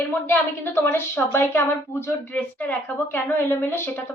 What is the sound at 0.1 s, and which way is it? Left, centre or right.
A woman's voice, left.